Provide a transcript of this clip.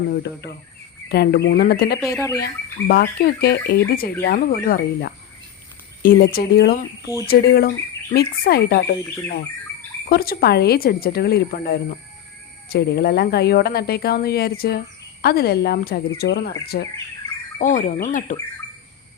കിട്ടും കേട്ടോ. 2-3 എണ്ണത്തിന്റെ പേരറിയാം, ബാക്കിയൊക്കെ ഏത് ചെടിയാന്ന് പോലും അറിയില്ല. ഇലച്ചെടികളും പൂച്ചെടികളും മിക്സ് ആയിട്ടാട്ടോ ഇരിക്കുന്നേ. കുറച്ച് പഴയ ചെടിച്ചട്ടികൾ ഇരിപ്പുണ്ടായിരുന്നു. ചെടികളെല്ലാം കൈയോടെ നട്ടേക്കാമെന്ന് വിചാരിച്ച് അതിലെല്ലാം ചകിരിച്ചോറ് നിറച്ച് ഓരോന്നും നട്ടു.